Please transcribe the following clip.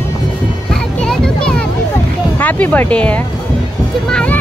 Happy birthday है।